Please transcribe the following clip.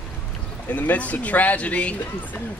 In the midst of tragedy,